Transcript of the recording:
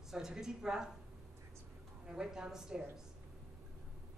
So I took a deep breath and I went down the stairs.